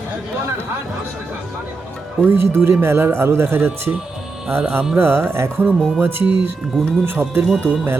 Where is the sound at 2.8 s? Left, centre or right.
Right.